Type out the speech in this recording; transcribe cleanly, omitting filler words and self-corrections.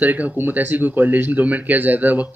हुकूमत, ऐसी कोई कोalition गवर्नमेंट क्या ज़्यादा वक्त।